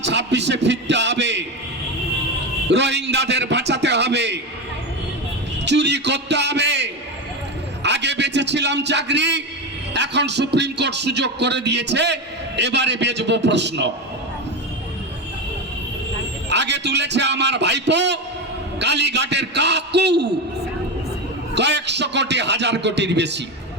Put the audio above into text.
26-এ ফিরতে হবে, রোহিঙ্গাদের বাঁচাতে হবে, চুরি করতে হবে। আগে বেঁচেছিলাম চাকরি, এখন সুপ্রিম কোর্ট সুযোগ করে দিয়েছে, এবারে বেচবো প্রশ্ন। আগে তুলেছে আমার ভাইপো কালীঘাটের কাকু, কয়েকশো কোটি, হাজার কোটির বেশি।